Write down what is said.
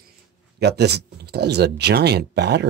Got this, that is a giant battery.